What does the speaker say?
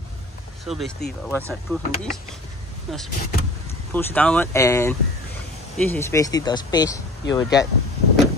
So basically, once I push on this, just push downward, and this is basically the space you will get.